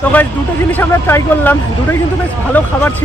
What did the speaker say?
তো গাইস দুটো জিনিস আমরা ট্রাই করলাম, দুটোই কিন্তু বেশ ভালো খাবার ছিল।